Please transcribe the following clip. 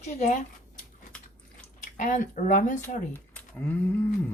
찌개 and 라면 사리.